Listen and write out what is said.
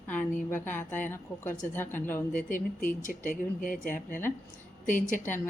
आणि बघा, आता आहे ना कुकरचं झाकण लावून देते मी. 3 चिट्ट्या घेऊन घ्यायच्या आपल्याला. 3 चिट्ट्यांमध्ये.